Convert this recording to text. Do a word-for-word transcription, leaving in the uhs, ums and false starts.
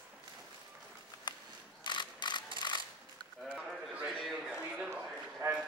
Federation in Sweden and.